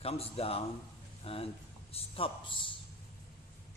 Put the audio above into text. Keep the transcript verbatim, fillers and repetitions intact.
Comes down and stops.